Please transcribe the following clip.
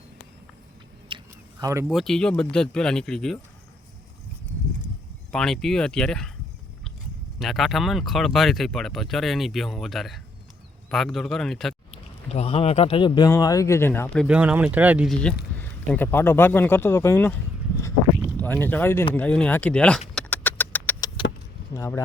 આપણે બોચી જો બધા જ પહેલાં નીકળી ગયો, પાણી પીવે અત્યારે. ને આ કાંઠામાં ને ખડ ભારી થઈ પડે, પણ ચરે નહીં ભેહું વધારે, ભાગદોડ કરે ને થક. તો સામે કાંઠે જો ભેહું આવી ગઈ છે ને આપણી ભેહુંને આમણી ચડાવી દીધી છે, કેમ કે પાડો ભાગવાન કરતો હતો કંઈ ન, તો એને ચડાવી દે ને ગાયોને હાંકી દે. હાલા ને આપણે.